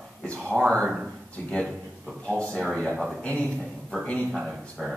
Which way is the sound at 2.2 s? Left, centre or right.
Centre.